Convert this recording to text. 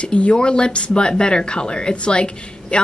Your Lips But Better color. It's like